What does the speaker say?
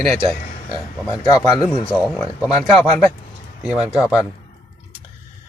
แน่ใจประมาณ 9,000 หรือ 12,000 ประมาณ 9,000 ไปที่ประมาณ 9,000